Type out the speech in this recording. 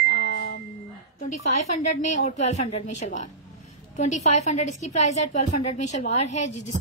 2500 में और 1200 में शलवार। 2500 इसकी प्राइस है, 1200 में शलवार है। जिस।